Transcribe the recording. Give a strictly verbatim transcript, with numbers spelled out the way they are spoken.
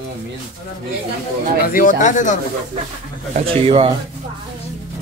Así votaste, Norma. La chiva.